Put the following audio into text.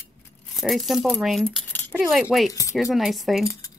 Very simple ring. Pretty lightweight. Here's a nice thing.